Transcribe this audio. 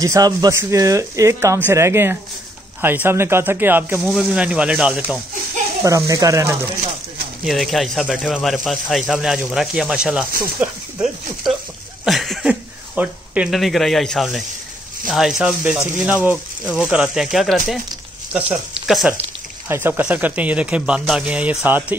जी साहब बस एक काम से रह गए हैं। हाजी साहब ने कहा था कि आपके मुंह में भी मैं निवाले डाल देता हूँ, पर हमने कहा रहने दो। ये देखिए हाजी साहब बैठे हुए हमारे पास। हाजी साहब ने आज उमरा किया माशाल्लाह, और टिंड नहीं कराई हाजी साहब ने। हाजी साहब बेसिकली ना वो कराते हैं, क्या कराते हैं, कसर। कसर। हाजी साहब कसर करते हैं। ये देखें बंद आ गए हैं, ये साथ।